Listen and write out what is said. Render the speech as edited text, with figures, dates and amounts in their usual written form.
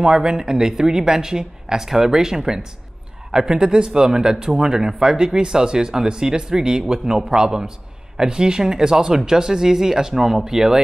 Marvin and a 3D Benchy as calibration prints. I printed this filament at 205 degrees Celsius on the Cetus 3D with no problems. Adhesion is also just as easy as normal PLA.